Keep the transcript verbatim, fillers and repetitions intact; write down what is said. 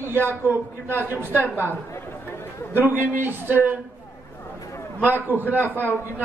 Jakub, Gimnazjum Stębark. Drugie miejsce Makuch Rafał, Gimnazjum.